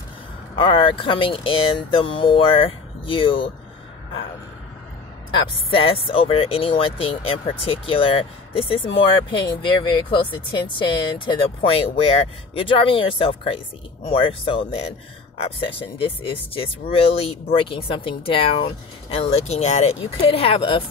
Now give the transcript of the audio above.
are coming in the more you obsess over any one thing in particular. This is more paying very, very close attention to the point where you're driving yourself crazy, more so than obsession. This is just really breaking something down and looking at it. You could have a